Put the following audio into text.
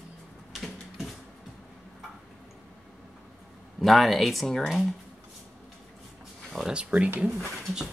9 and 18 grand. Oh, that's pretty good.